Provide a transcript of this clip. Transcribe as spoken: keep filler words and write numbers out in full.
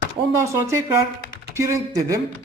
Ondan sonra tekrar print dedim.